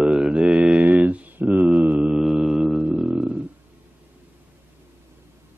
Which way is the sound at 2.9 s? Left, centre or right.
Right.